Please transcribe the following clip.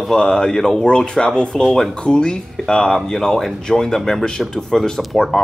You know, World Travel Flow and Koolie, you know, and join the membership to further support our